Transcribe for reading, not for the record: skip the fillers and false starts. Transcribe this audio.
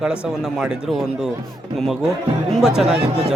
ಕಳಸವನ್ನು ಮಾಡಿದ್ರು ಒಂದು ಮಗು, ತುಂಬ ಚೆನ್ನಾಗಿತ್ತು.